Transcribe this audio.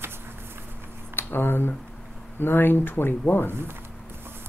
On 9/21.